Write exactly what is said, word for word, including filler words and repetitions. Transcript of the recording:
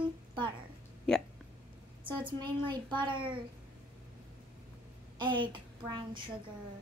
Butter. Yeah. So it's mainly butter, egg, brown sugar.